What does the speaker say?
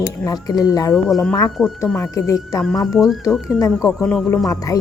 নারকেলের লাড়ু বলো, মা করতো, মাকে দেখতাম, মা বলতো, কিন্তু আমি কখনো ওগুলো মাথায়।